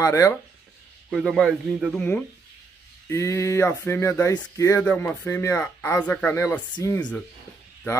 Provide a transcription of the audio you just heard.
Amarela, coisa mais linda do mundo. E a fêmea da esquerda é uma fêmea asa canela cinza, tá?